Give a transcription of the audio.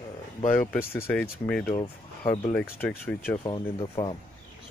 Biopesticides made of herbal extracts which are found in the farm.